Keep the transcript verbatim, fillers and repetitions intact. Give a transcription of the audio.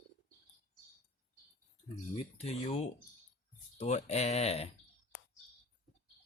วิทยุ ตัวแอร์